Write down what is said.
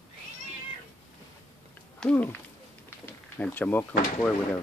Ooh. And chamok con koi with a.